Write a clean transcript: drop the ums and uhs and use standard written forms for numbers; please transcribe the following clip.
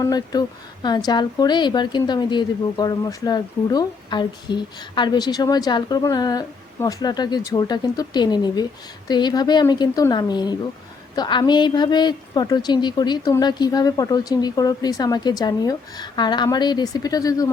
একটু জাল করে এবার কিন্তু আমি দিয়ে দেবো গরম মশলার গুঁড়ো আর ঘি। আর বেশি সময় জাল করবো না, মশলাটাকে ঝোলটা কিন্তু টেনে নেবে। তো এইভাবে আমি কিন্তু নামিয়ে নিব। তো আমি এইভাবে পটল চিংড়ি করি, তোমরা কিভাবে পটল চিংড়ি করো প্লিজ আমাকে জানিও। আর আমার এই রেসিপিটা যদি